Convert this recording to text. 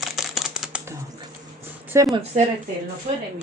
Так. Це ми все ретельно перемішуємо.